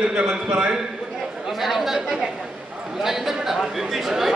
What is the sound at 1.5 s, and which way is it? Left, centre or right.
Chatter, centre.